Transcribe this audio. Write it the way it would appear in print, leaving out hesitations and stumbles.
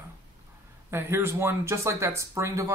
Now here's one just like that spring device.